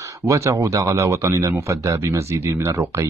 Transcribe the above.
وتعود على وطننا المفدى بمزيد من الرقي.